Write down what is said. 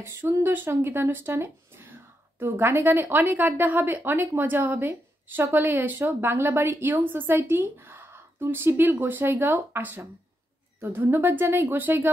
সুন্দর সঙ্গীতানুষ্ঠানে। তো গানে গানে অনেক আড্ডা হবে, অনেক মজা হবে। সকলেই এসো, বাংলা বাড়ি ইয়ং সোসাইটি, তুলসীবিল, গোসাইগাঁও, আসাম। তো ধন্যবাদ জানাই গোসাইগাঁও।